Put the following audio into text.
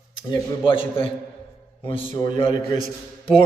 Як ви бачите, ось о, Ярик весь.